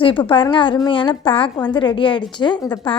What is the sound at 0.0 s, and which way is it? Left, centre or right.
A woman's voice, centre.